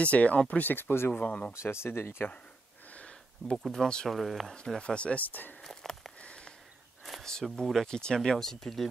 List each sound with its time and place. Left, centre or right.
0.0 s speech: left
0.7 s speech: left
1.1 s speech: left
1.5 s speech: left
2.9 s a sound: left
3.5 s speech: centre
3.8 s speech: centre
4.1 s speech: centre
4.6 s speech: centre; by 5.6 s left
5.6 s a sound: centre
6.2 s a sound: left
7.0 s a sound: centre
7.4 s speech: centre
7.8 s speech: centre